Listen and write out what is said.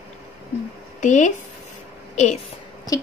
This is, ठीक।